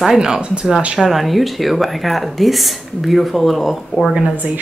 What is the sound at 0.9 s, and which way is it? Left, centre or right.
Speech, centre.